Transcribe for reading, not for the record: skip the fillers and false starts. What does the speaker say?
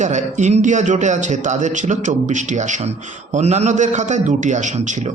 যারা ইন্ডিয়া জোটে আছে তাদের ছিল 24টি আসন, অন্যান্যদের খাতায় 2টি আসন ছিল।